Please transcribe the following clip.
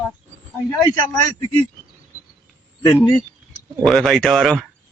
আইরা আইছে আল্লাহ দেখি। দেননি। ওই পাইতা পারো।